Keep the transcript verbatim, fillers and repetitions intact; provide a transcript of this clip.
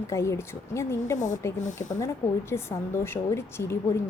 കൈയടിച്ചു. ഞാൻ നിന്റെ മുഖത്തേക്ക് നോക്കിയപ്പോൾ നിനക്ക് ഒരു സന്തോഷം, ഒരു ചിരി പോലും.